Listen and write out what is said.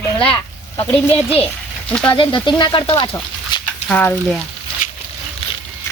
ડોહલા, પકડીને બેસજે. હું તો આજે ધતિંગ ના કરતો પાછો. સારું લે.